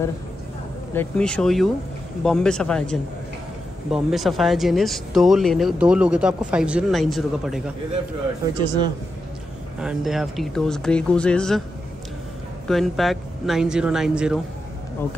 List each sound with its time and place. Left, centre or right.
0.9 s speech: centre
8.5 s speech: centre
9.8 s speech: centre
12.6 s speech: centre